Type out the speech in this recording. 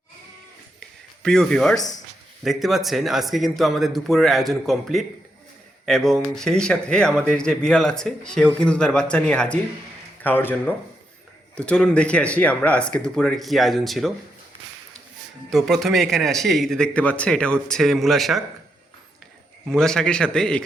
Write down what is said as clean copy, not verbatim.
প্রিয় ভিউয়ার্স, দেখতে পাচ্ছেন আজকে কিন্তু আমাদের দুপুরের আয়োজন কমপ্লিট এবং সেই সাথে আমাদের যে বিড়াল আছে সেও কিন্তু তার বাচ্চা নিয়ে হাজির খাওয়ার জন্য। তো চলুন দেখে আসি আমরা আজকে দুপুরের কী আয়োজন ছিল। তো প্রথমে এখানে আসি, এই যে দেখতে পাচ্ছেন এটা হচ্ছে মূলা শাক। মূলা শাকের সাথে।